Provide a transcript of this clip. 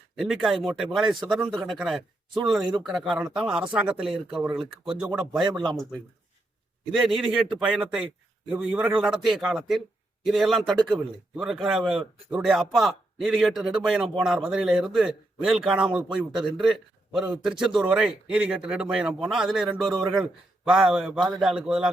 நெல்லிக்காய் மூட்டை போல சிதறுண்டு கிடக்கிற சூழ்நிலை இருக்கிற காரணத்தால் அரசாங்கத்தில் இருக்கிறவர்களுக்கு கொஞ்சம் கூட பயம் இல்லாமல் போய்விடும். இதே நீதி கேட்டு பயணத்தை இவர்கள் நடத்திய காலத்தில் இதையெல்லாம் தடுக்கவில்லை. இவருடைய அப்பா நீதி கேட்டு நெடும்பயணம் போனார். மதுரையில இருந்து வேல் காணாமல் போய்விட்டது என்று ஒரு திருச்செந்தூர் வரை நீதி கேட்டு நெடும்பயணம் போனால் அதிலே ரெண்டு ஒருவர்கள் பாலிடாலுக்கு பதிலாக.